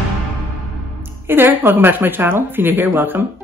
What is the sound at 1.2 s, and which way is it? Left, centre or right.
Speech, right.